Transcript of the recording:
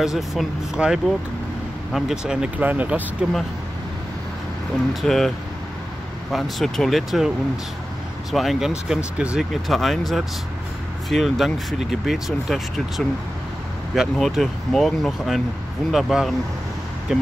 Von Freiburg, haben jetzt eine kleine Rast gemacht und waren zur Toilette und es war ein ganz, ganz gesegneter Einsatz. Vielen Dank für die Gebetsunterstützung. Wir hatten heute Morgen noch einen wunderbaren